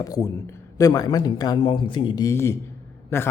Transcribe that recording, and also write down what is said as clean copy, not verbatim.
กับคุณ โดยหมายมั่นถึงการมองถึงสิ่งดีๆ